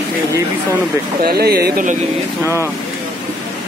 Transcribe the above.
ये भी 190। पहले यही तो लगी हुई है। हाँ।